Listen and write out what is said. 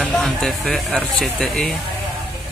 Antv, RCTI.